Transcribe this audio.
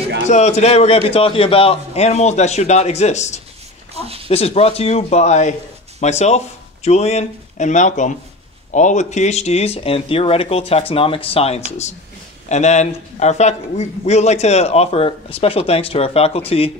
So today we're going to be talking about animals that should not exist. This is brought to you by myself, Julian, and Malcolm, all with PhDs in theoretical taxonomic sciences. And then we would like to offer a special thanks to our faculty.